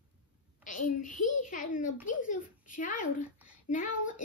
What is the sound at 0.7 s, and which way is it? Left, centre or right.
A woman's voice, left.